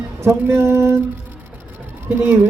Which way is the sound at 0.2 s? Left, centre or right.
Right.